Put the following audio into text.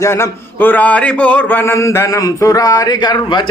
పురారి పూర్వనందనం సురారి గర్వ.